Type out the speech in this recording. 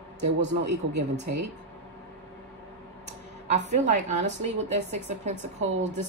There was no equal give and take. I feel like, honestly, with that Six of Pentacles, this